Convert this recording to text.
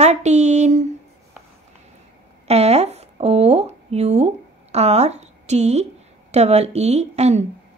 13. FOURTEEN.